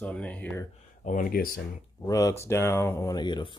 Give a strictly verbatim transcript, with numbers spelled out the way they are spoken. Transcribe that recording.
Something in here. I wanna get some rugs down. I wanna get a